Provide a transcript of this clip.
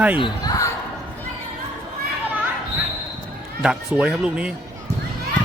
ดักสวยครับลูกนี้